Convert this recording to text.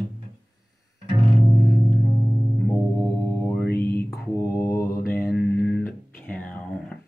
More equal than the count.